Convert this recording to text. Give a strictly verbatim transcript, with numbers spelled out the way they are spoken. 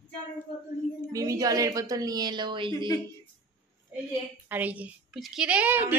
মিমি জলের বোতল নিয়ে এলো, এই যে, এই যে, আর এই যে পুচকি রে।